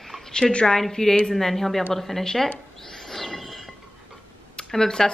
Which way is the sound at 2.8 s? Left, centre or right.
Centre.